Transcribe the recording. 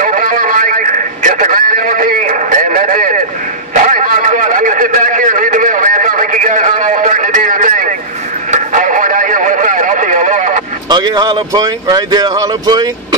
No power mic, just a Grand LT, and that's it. All right, Mod Squad, I'm going to sit back here and read the mail, man. Sounds like you guys are all starting to do your thing. Hollow Point out here, west side. I'll see you. Aloha. Okay, Hollow Point, right there, Hollow Point.